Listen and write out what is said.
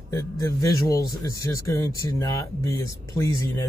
The visuals is just going to not be as pleasing.